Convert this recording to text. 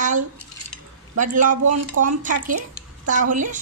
ঝাল বা লবণ কম থাকে তাহলে।